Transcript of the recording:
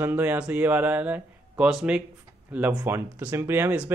दो, यहाँ से ये वाला है cosmic love font. तो सिंपली हम इस पर।